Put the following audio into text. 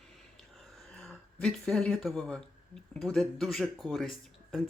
Від фіолетового буде дуже користь.